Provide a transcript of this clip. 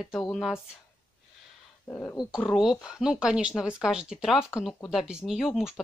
Это у нас укроп. Ну, конечно, вы скажете, травка, ну куда без нее. Муж